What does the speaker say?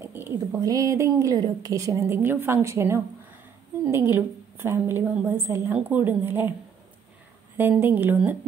ഇതുപോലെ ഏതെങ്കിലും ഒരു ഒക്കേഷൻ, എന്തെങ്കിലും ഫങ്ഷനോ എന്തെങ്കിലും ഫാമിലി മെമ്പേഴ്സ് എല്ലാം കൂടുന്നല്ലേ, അതെന്തെങ്കിലും ഒന്ന്.